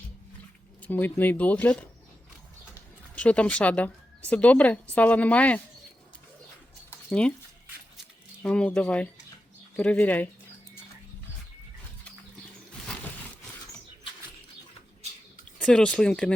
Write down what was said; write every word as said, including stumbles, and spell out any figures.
Митний догляд. Що там, Шада? Все добре? Сала немає? Ні? А ну давай, перевіряй. Це рослинки не.